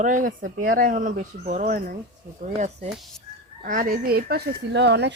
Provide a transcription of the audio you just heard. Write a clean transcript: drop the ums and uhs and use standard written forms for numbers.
হয়ে গেছে পেয়ারা, এখনো বেশি বড় হয় নাই, ছোটই আছে। আর এই যে এই পাশে ছিল অনেক।